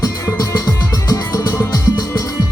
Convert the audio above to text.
(no speech)